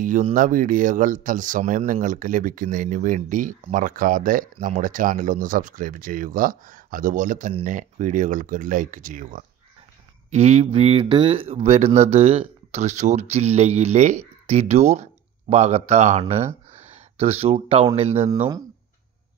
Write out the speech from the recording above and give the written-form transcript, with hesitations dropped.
ചെയ്യുന്ന വീഡിയോകൾ തത്സമയം നിങ്ങൾക്ക് ലഭിക്കുന്നതിന് വേണ്ടി മറക്കാതെ നമ്മുടെ ചാനലൊന്ന് സബ്സ്ക്രൈബ് ചെയ്യുക. അതുപോലെ തന്നെ വീഡിയോകൾക്കൊരു ലൈക്ക് ചെയ്യുക. ഈ വീട് വരുന്നത് തൃശ്ശൂർ ജില്ലയിലെ തിരൂർ ഭാഗത്താണ്. തൃശ്ശൂർ ടൗണിൽ നിന്നും